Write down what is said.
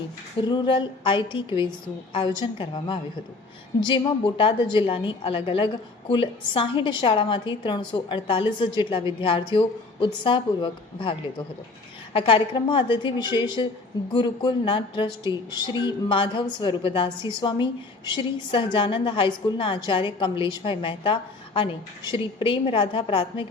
Rural IT ક્વિઝનું આયોજન કરવામાં આવ્યું હતું, જેમાં બોટાદ જિલ્લાની અલગ અલગ કુલ 60 શાળામાંથી 348 જેટલા વિદ્યાર્થીઓ ઉત્સાહપૂર્વક ભાગ લીધો હતો. આ કાર્યક્રમમાં અતિથિ વિશેષ ગુરુકુલના ટ્રસ્ટી શ્રી માધવ સ્વરૂપદાસજી સ્વામી, શ્રી સહજાનંદ હાઈસ્કૂલના આચાર્ય કમલેશભાઈ મહેતા અને શ્રી પ્રેમ રાધા પ્રાથમિક.